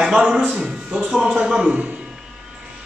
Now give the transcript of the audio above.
Faz barulho sim, todos os comandos fazem barulho.